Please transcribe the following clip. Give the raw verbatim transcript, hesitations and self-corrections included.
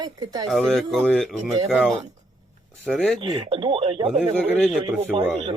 Китай все рівно Але коли вмикав йде ва-банк. середні, Ну, я би не говорив, вони взагалі не що йому працювали. Байдуже.